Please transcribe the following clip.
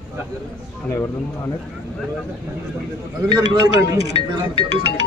నవీన్ గారు ఇటువైపు రండి.